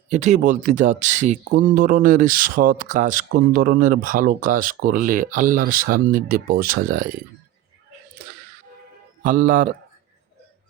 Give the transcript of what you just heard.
এটি বলতে যাচ্ছি, কোন ধরনের সৎ কাজ, কোন ধরনের ভালো কাজ করলে আল্লাহর সান্নিধ্যে পৌঁছা যায়। আল্লাহর।